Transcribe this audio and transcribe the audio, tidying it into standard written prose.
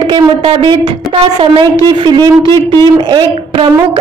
के मुताबिक समय की फिल्म की टीम एक प्रमुख।